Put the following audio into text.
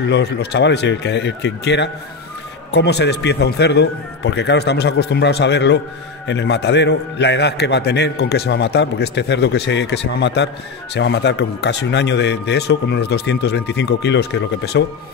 Los chavales, el quien quiera, cómo se despieza un cerdo, porque claro, estamos acostumbrados a verlo en el matadero, la edad que va a tener, con qué se va a matar, porque este cerdo que se va a matar, se va a matar con casi un año de eso, con unos 225 kilos, que es lo que pesó.